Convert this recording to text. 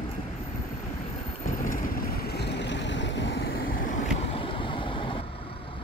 (no speech)